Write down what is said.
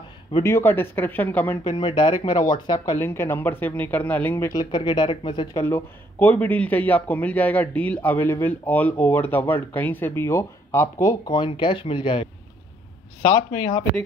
Video का description comment pin में direct मेरा व्हाट्सएप का लिंक है, नंबर सेव नहीं करना, लिंक में क्लिक करके डायरेक्ट मैसेज कर लो। कोई भी डील चाहिए आपको मिल जाएगा, deal available all over the world, कहीं से भी हो आपको कॉइन कैश मिल जाएगा। साथ में यहाँ पे देख।